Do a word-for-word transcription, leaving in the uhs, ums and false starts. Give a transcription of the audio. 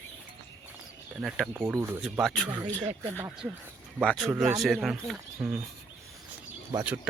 এখানে একটা গরু রয়েছে, বাছুর রয়েছে। একটা বাছুর। বাছুর রয়েছে এখানে। হুম, বাছুরটা।